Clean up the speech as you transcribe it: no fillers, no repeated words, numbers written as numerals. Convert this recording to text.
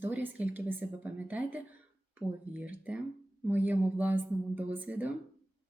Історія, скільки ви себе пам'ятаєте, повірте моєму власному досвіду.